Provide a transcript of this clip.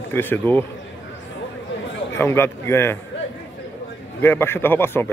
Crescedor. É um gado que ganha bastante arrobação, pessoal.